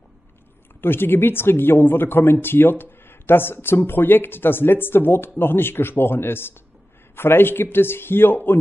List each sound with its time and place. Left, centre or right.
0.7 s speech: left